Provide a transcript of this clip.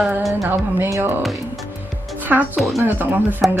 然后旁边有插座，那个总共是3个。